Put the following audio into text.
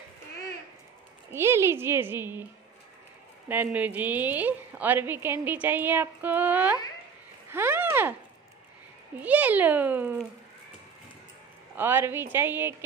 ये लीजिए जी। नन्नू जी, और भी कैंडी चाहिए आपको? हाँ, ये लो। और भी चाहिए?